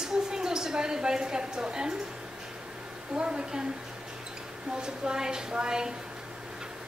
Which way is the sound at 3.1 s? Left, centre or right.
Right.